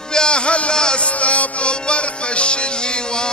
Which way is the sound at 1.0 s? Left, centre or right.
Left.